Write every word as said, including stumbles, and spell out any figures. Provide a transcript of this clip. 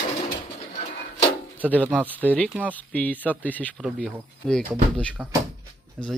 Це дев'ятнадцятий рік у нас, п'ятдесят тисяч пробігу. Яка будочка.